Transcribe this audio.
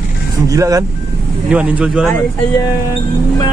Gila kan? Ini Wan yang jual-jualan, Wan.